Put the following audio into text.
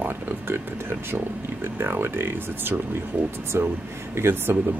Of good potential even nowadays. It certainly holds its own against some of the